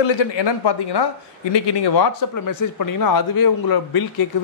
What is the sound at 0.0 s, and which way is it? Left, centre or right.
A man's voice, left.